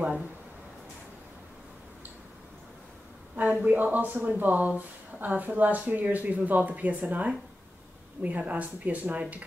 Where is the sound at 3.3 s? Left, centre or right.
Right.